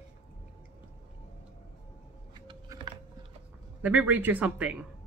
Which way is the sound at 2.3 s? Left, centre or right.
Centre.